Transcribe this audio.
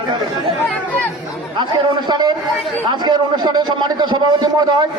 আজকের অনুষ্ঠানের সম্মানিত সভাপতি মহোদয়।